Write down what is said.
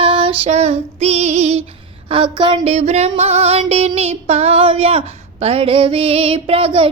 શક્તિ, અખંડ બ્રહ્માંડ નિપાવ્યા પડવે પ્રગટ.